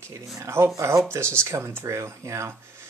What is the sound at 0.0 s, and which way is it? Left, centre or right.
Speech, right.